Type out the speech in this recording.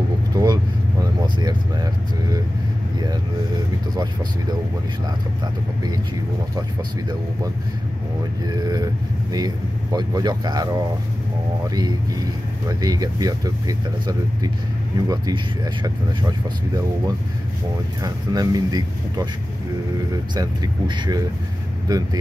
Dolgoktól, hanem azért, mert ilyen, mint az agyfasz videóban is láthattátok, a pécsi vonat agyfasz videóban, hogy vagy akár a régi, vagy régebbi, a több héttel ezelőtti nyugatis S70-es agyfasz videóban, hogy hát nem mindig utas centrikus döntés.